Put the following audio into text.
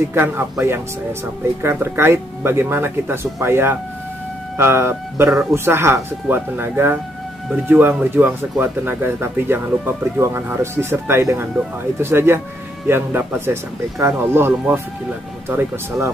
Apa yang saya sampaikan terkait bagaimana kita supaya berusaha sekuat tenaga, berjuang sekuat tenaga, tapi jangan lupa perjuangan harus disertai dengan doa. Itu saja yang dapat saya sampaikan. Wallahul muwaffiq ila.